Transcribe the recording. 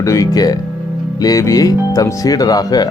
விடுவிக்க லேவியை தம் சீடராக